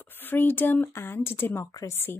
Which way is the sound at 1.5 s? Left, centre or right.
Left.